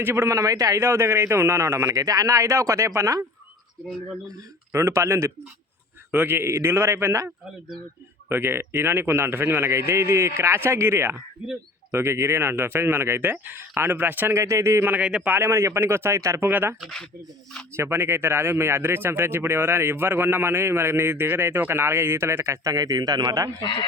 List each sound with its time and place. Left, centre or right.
0.0 s speech: right
0.8 s a man's voice: right
2.0 s speech: right
4.7 s a man's voice: right
6.1 s a man's voice: right
6.4 s a man's voice: right
8.3 s a man's voice: right
14.3 s a man's voice: right
17.7 s speech: right